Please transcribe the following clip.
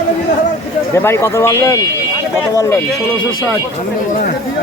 ব্যাপারী কত বললেন? কত বললেন? 1660।